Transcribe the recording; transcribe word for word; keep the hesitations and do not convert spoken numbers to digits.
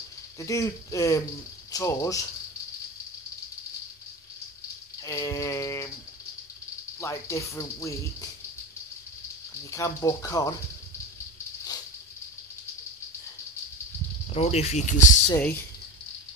They do um, tours, um, like different week, and you can book on. I don't know if you can see.